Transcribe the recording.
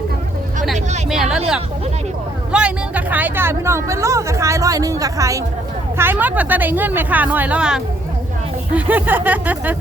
พุ่นน่ะแม่แล้วเลือก100ก็ขายจ้าพี่น้องเป็นโลก็ขาย100ก็ขายขายหมดปัตตาได้เงินไหมค่ะหน่อยระวัง